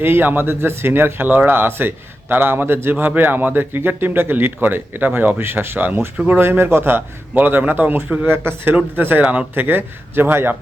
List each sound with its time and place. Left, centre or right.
0.0 s a man's voice: right